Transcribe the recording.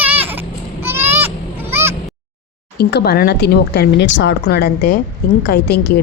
ఇంకా బనానా తిని ఒక 10 మినిట్స్ ఆడుకున్నాడు అంతే. ఇంకైతే ఇంక.